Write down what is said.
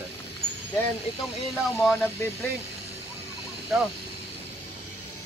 Then, itong ilaw mo, nagbe-blink. Ito.